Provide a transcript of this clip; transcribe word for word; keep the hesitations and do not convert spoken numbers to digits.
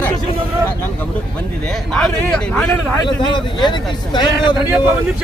ನನ್ನ ಗಮನಕ್ಕೆ ಬಂದಿದೆ. ಆದ್ರೆ ನಾನು ಹೇಳೋದು ಆಯ್ತು. ಏ, ತಡಿಯಪ್ಪ ಒಂದ್ ನಿಮಿಷ.